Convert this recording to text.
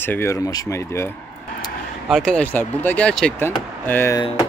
Seviyorum, hoşuma gidiyor. Arkadaşlar burada gerçekten.